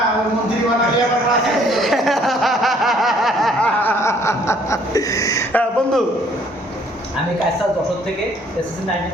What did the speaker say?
মন্ত্রী বানালে আবার। হ্যাঁ বন্ধু। আমি কায়সার যশোর থেকে এসএসসি 9।